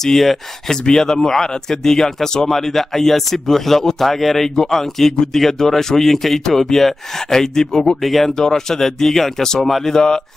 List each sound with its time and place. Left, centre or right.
0.0 s speech: centre
4.6 s speech: centre
8.0 s speech: centre
8.4 s speech: centre
9.9 s speech: left